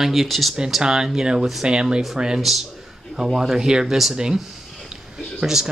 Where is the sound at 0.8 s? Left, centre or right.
Centre.